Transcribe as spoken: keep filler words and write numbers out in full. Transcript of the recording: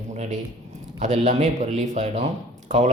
முன்னாடி, அதெல்லாமே இப்போ ரிலீஃப் ஆகிடும். கவலை.